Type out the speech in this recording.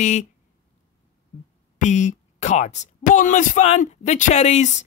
B cards. Bournemouth fan, the Cherries.